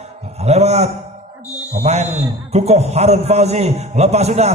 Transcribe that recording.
Lewat pemain Kukoh Harun Fauzi, lepas sudah.